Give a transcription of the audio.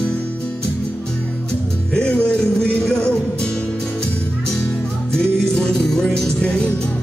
Hey, where do we go? Days when the rains came.